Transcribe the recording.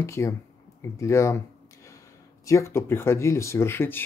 Для тех, кто приходили совершить